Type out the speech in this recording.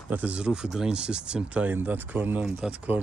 That is roof drain system tie in that corner and that corner.